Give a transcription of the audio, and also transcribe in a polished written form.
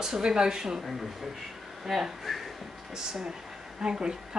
Of emotion. Angry fish. Yeah, it's angry.